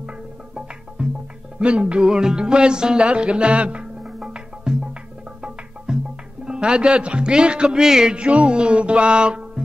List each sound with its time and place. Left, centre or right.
1.0 s music: centre
5.9 s music: centre
6.4 s speech: centre